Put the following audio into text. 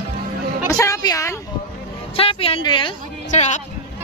Masarap yan? Sarap yan, Drill? Sarap?